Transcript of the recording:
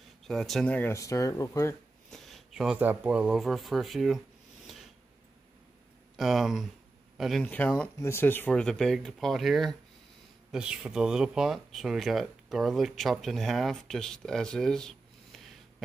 So that's in there. I gotta stir it real quick. So I'll let that boil over for a few. I didn't count. This is for the big pot here. This is for the little pot. So we got garlic chopped in half, just as is.